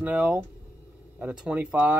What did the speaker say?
Snell at a 25.